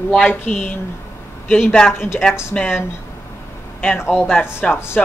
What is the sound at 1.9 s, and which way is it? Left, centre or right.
Speech, left.